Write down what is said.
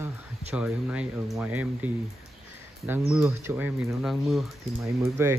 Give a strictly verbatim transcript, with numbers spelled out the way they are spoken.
Trời hôm nay ở ngoài em thì đang mưa, chỗ em thì nó đang mưa thì máy mới về.